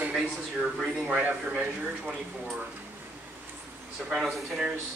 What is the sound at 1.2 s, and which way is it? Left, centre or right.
Speech, right.